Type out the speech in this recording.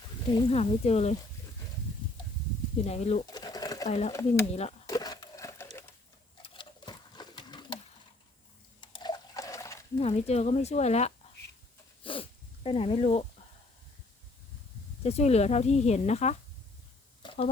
แต่ยังหาไม่เจอเลย อยู่ไหนไม่รู้ ไปแล้ววิ่งหนีแล้ว หาไม่เจอก็ไม่ช่วยแล้ว ไปไหนไม่รู้ จะช่วยเหลือเท่าที่เห็นนะคะ